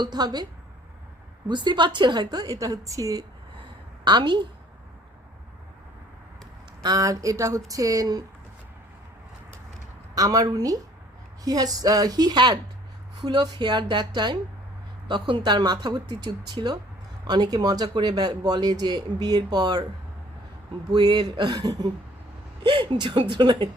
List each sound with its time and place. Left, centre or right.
0.0 s speech: right
1.5 s speech: right
4.0 s a woman's voice: right
6.8 s a woman's voice: right
10.2 s a woman's voice: right
15.1 s a woman's voice: right
20.9 s a woman's voice: right
22.6 s a woman's voice: right